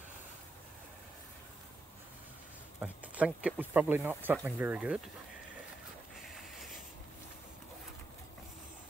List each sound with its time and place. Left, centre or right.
2.8 s speech: centre